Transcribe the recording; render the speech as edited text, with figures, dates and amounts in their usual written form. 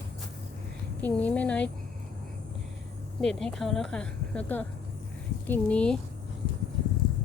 กิ่งนี้แม่น้อย เด็ดให้เขาแล้วค่ะ แล้วก็ กิ่งนี้